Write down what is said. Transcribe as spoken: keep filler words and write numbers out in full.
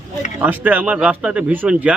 আসতে আমার রাস্তাতে ভীষণ জ্যাম।